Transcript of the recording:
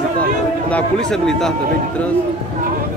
Da Polícia Militar também de Trânsito.